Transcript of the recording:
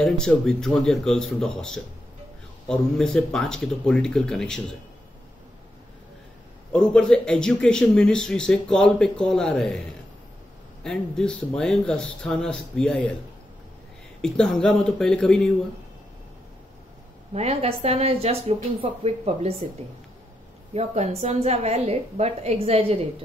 Parents have withdrawn their girls from the hostel और उनमें से 5 के तो पॉलिटिकल कनेक्शंस हैं और ऊपर से एजुकेशन मिनिस्ट्री से कॉल पे कॉल आ रहे हैं। And this Mayank Asthana PIL, इतना हंगामा तो पहले कभी नहीं हुआ। Mayank Asthana is just looking for quick publicity. Your concerns are valid but exaggerated.